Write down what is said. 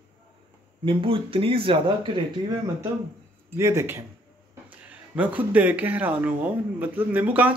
नींबू इतनी ज़्यादा क्रिएटिव है, मतलब ये देखें, मैं खुद देख के हैरान हुआ हूँ। मतलब नींबू कहाँ।